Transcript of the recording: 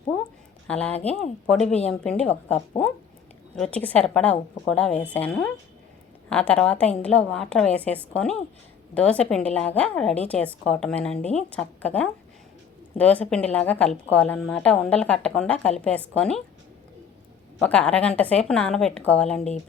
అలాగే పొడి బియ్యం పిండి 1 కప్పు, రుచికి సరిపడా ఉప్పు కూడా వేసాను. ఆ తర్వాత ఇందులో వాటర్ వేసేసుకొని దోశ పిండిలాగా రెడీ చేసుకోవటమేనండి. చక్కగా దోశ పిండిలాగా కలుపుకోవాలన్నమాట. ఉండలు కట్టకుండా కలిపేసుకొని ఒక అరగంట సేపు నానబెట్టుకోవాలండి.